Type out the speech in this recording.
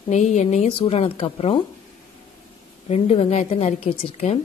நெய் எண்ணெயும் சூடானதுக்கப்புறம் 2 வெங்காயத்தை நறுக்கி வச்சுருக்கேன்.